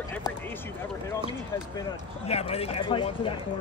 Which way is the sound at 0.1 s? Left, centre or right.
Centre.